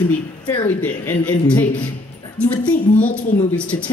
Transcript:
Can be fairly big and take, you would think, multiple movies to tell.